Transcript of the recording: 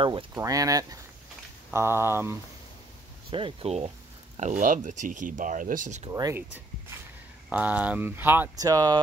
With granite. It's very cool. I love the tiki bar. This is great. Hot tub.